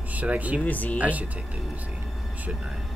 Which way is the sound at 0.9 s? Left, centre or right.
Right.